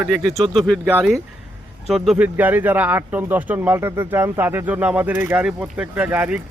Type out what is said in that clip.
এটি একটি 14 ফিট গাড়ি। 14 ফিট গাড়ি যারা 8 টন 10 টন মাল টানতে চান তাদের জন্য আমাদের এই গাড়ি। প্রত্যেকটা গাড়ি।